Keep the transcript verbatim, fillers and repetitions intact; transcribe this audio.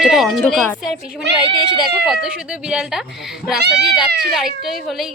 অন্ধকার। আর পিসিমণি বাড়িতে এসে দেখো কত সুন্দর বিড়ালটা রাস্তা দিয়ে যাচ্ছিল, আরেকটাই হলেই।